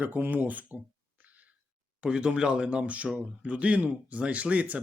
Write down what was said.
Мозку. Повідомляли нам, що людину знайшли, це.